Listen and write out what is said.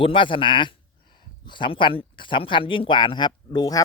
บุญวาสนา สำคัญสำคัญยิ่งกว่านะครับ ดูครับ